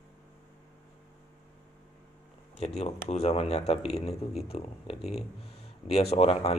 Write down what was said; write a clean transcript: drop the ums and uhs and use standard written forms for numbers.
Jadi waktu zamannya tabi'in itu gitu. Jadi dia seorang